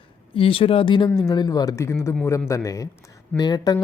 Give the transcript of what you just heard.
ഈശ്വരാധീനം നിങ്ങളിൽ വർദ്ധിക്കുന്നത് മൂലം തന്നെ നേട്ടങ്ങൾ.